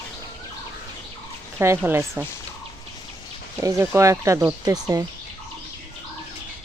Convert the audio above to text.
খাই ফেলাইছে। এই যে কয়েকটা ধরতেছে।